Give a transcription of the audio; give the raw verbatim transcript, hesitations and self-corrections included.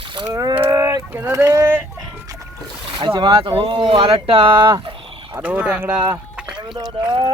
আইছে মাছ। ও আর একটা, আরো ট্যাংরা।